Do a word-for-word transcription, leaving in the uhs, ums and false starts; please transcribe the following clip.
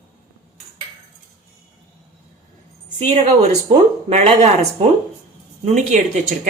சீரகம் ஒரு ஸ்பூன், மிளகு அரை ஸ்பூன் நுணுக்கி எடுத்து வச்சிருக்கேன்.